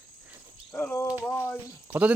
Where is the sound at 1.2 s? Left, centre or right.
Left.